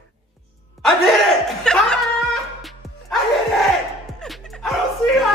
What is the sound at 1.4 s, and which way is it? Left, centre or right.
Chuckle, centre.